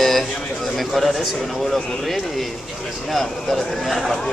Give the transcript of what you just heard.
Mejorar eso, que no vuelva a ocurrir y nada, tratar de terminar el partido.